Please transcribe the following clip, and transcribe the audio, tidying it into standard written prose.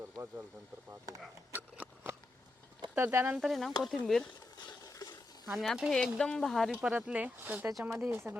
तर त्यानंतर आहे ना कोथिंबीर. आणि आता हे एकदम भारी परतले तर त्याच्यामध्ये हे सगळं.